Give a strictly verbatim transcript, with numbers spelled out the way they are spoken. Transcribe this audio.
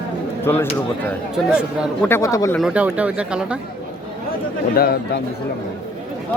চল্লিশের উপর চাই। চল্লিশ উপর। আর ওটা কত বললেন? ওটা ওটা ওইটা কালোটা? ওটা দাম দিয়েছিলাম।